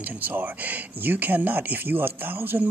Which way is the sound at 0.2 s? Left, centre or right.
Right.